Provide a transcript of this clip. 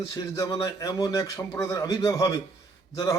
শেষ জামানায় এমন এক সম্প্রদায়ের আবির্ভাব হবে যারা।